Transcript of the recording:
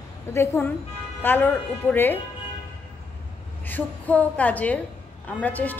তো দেখুন, কালোর উপরে সূক্ষ্ম কাজের আমরা চেষ্টা।